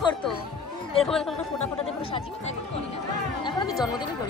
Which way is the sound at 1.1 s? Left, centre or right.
Centre.